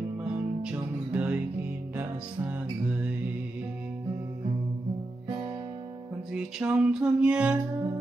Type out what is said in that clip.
Man trong đời khi đã xa người, còn gì trong thương nhớ.